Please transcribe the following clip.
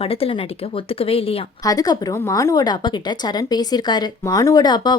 படத்துல நடிக்க ஒத்துக்கவே இல்லையா. அதுக்கப்புறம் மானுவோட அப்பா கிட்ட சரண் பேசியிருக்காரு. மானுவோட அப்பா